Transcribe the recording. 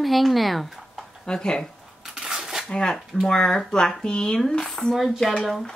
Hang now. Okay. I got more black beans. More Jell-O.